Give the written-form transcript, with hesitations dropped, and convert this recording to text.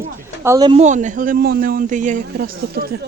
А лимони он де є якраз тут.